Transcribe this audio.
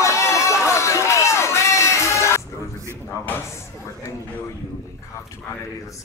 I was a bit nervous, but then you have to analyze.